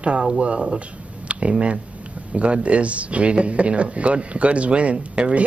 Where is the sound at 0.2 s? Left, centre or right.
Right.